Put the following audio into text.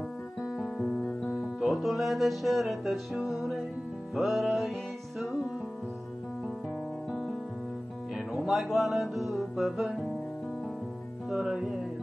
Totul e deșertăciune fără Iisus, e numai goană după vânt fără El.